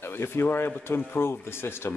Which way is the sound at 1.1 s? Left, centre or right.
Left.